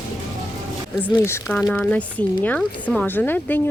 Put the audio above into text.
Знижка на насіння смажене. День.